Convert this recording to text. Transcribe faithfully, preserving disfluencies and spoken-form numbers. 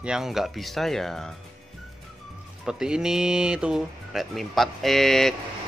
Yang nggak bisa ya seperti ini tuh Redmi empat X.